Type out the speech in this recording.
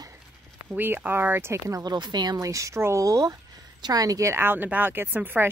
We are taking a little family stroll, trying to get out and about, get some fresh